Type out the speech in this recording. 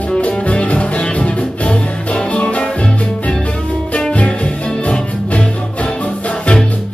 (no speech)